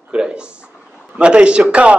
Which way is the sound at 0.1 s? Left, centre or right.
Centre.